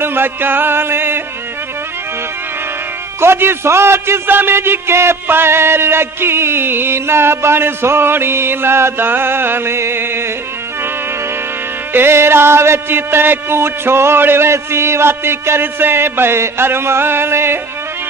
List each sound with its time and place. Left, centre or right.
0.0 s a man's voice: right
3.2 s a man's voice: right
11.9 s music: right